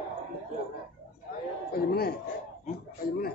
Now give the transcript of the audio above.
Kayak gimana? Kayak gimana?